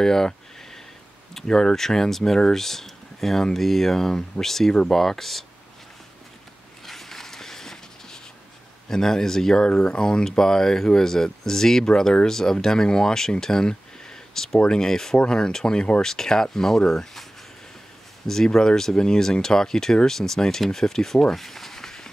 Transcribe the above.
Yarter transmitters and the receiver box. And that is a Yarter owned by, who is it? Z Brothers of Deming, Washington, sporting a 420 horse Cat motor. Z Brothers have been using Talkie Tutor since 1954.